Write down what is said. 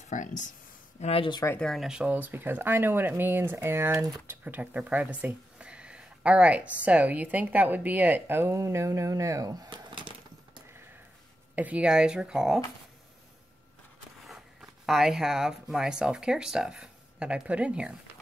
Friends. And I just write their initials because I know what it means and to protect their privacy. All right, so you think that would be it. Oh, no, no, no. If you guys recall, I have my self-care stuff that I put in here.